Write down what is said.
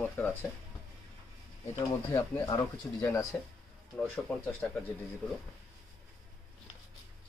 চমৎকার আছে। এটার মধ্যে আপনি আরও কিছু ডিজাইন আছে 950 টাকার যে ডিজাইনগুলো।